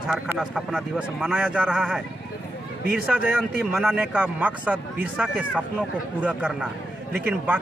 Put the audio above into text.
झारखंड स्थापना दिवस मनाया जा रहा है। बिरसा जयंती मनाने का मकसद बिरसा के सपनों को पूरा करना, लेकिन।